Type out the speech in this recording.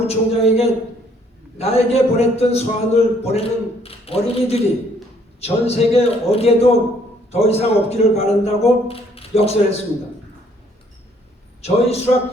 총장에게 나에게 보냈던 서한을 보내는 어린이들이 전 세계 어디에도 더 이상 없기를 바란다고 역설했습니다. 저희 수락.